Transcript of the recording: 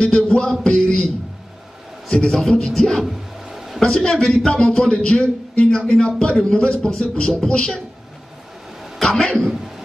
Je te vois périr. C'est des enfants du diable. Parce qu'un véritable enfant de Dieu, il n'a pas de mauvaise pensée pour son prochain. Quand même.